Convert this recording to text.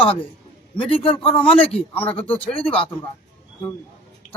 হবে। মেডিকেল করা মানে কি, আমরা তো ছেড়ে দিবা তোমরা। তো।